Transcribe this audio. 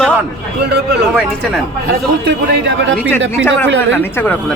ভাই নিচে নেন। আরে খুলতে পরে এইটা বেটা। নিচে করে খুলেন না, নিচে করে খুলেন।